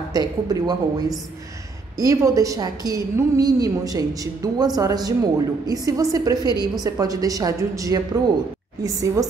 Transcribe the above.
Até cobrir o arroz. E vou deixar aqui, no mínimo, gente, 2 horas de molho. E se você preferir, você pode deixar de um dia pro outro. E se você